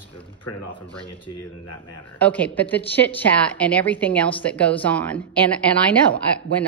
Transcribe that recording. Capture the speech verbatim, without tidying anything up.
Print it off and bring it to you in that manner. Okay, but the chit chat and everything else that goes on, and, and I know I, when.